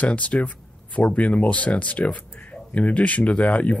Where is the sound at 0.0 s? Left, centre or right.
Left.